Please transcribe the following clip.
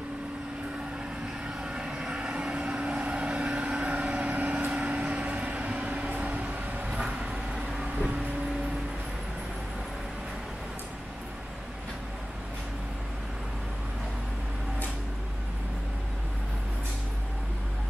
(no speech)